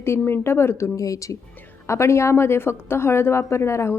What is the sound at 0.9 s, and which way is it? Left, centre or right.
Speech, left.